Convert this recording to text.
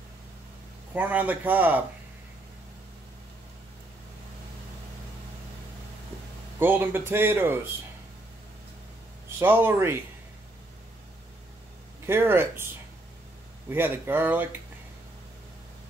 Corn on the cob, golden potatoes, celery, carrots. We had the garlic.